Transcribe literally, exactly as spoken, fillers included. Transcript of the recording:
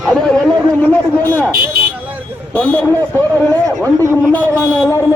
அதே எல்லாருமே முன்னாடி போங்க. தொண்டர்களே, தோழர்களே, வண்டிக்கு முன்னால வாங்க எல்லாருமே.